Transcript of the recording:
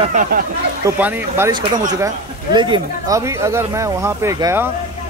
तो पानी बारिश खत्म हो चुका है, लेकिन अभी अगर मैं वहाँ पे गया।